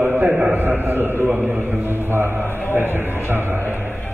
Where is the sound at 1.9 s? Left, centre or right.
Right.